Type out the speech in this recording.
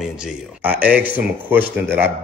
In jail. I asked him a question that I